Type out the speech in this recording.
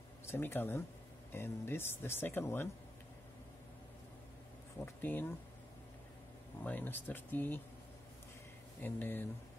Semicolon, and this the second one, 14 minus 30, and then